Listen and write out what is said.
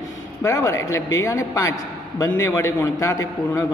બરાબર? એટલે 2 અને 5 બંને વડે ગુણતા તે પૂર્ણ.